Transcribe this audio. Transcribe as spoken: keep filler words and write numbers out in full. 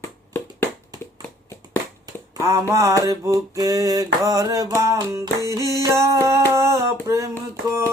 আমার বুকে ঘর বান্ধিয়া প্রেম।